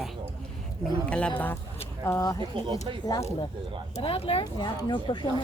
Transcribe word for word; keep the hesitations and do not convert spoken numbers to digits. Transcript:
Mingkalaba. Uh, Radler. Radler? Yeah, no perfume.